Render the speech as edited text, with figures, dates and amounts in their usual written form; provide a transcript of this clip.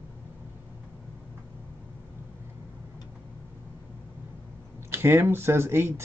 Kim says 18.